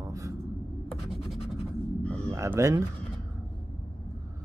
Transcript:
11.